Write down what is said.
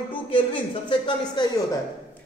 Kelvin सबसे कम इसका ये होता है।